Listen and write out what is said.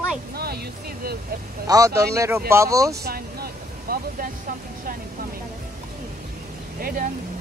No, you see the Oh, the little bubbles? Shining, no, bubbles and something shining coming. Aiden.